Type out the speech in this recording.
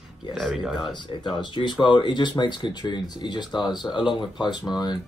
Yes, there we go. It does. It does. Juice WRLD, he just makes good tunes. He just does, along with Post Malone.